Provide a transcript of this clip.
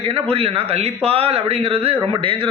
என்ன புரியலன்னா, கள்ளிப்பால் அப்படிங்கிறது ரொம்ப டேஞ்சரஸ்.